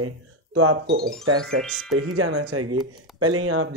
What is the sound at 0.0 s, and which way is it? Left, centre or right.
Speech, right.